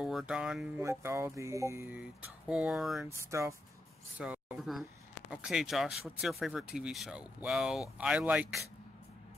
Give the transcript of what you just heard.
We're done with all the tour and stuff. So, okay, Josh, what's your favorite TV show? Well, I like